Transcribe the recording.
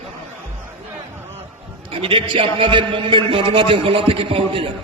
আমি দেখছি আপনাদের মুভমেন্ট মাঝে মাঝে গলা থেকে পা উঠে যাচ্ছে।